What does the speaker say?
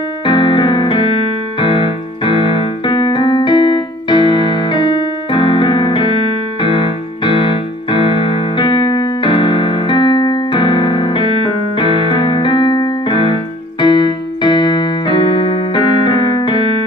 (no speech)